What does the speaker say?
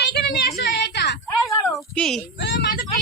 এখানে নিয়ে আসো এটা। কি?